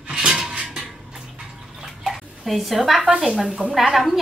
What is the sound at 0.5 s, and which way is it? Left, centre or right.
Music, centre.